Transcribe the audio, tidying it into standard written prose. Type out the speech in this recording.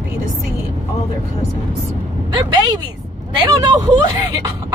To see all their cousins. They're babies. They don't know who they are.